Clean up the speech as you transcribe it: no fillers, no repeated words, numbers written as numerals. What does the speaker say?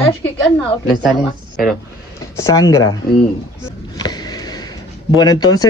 Le sale, pero sangra. Bueno, entonces.